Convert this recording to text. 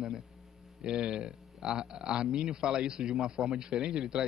Né? Armínio fala isso de uma forma diferente, ele traz